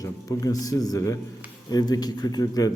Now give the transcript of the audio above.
Bugün sizlere evdeki kötülüklerden